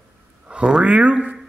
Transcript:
Who are you?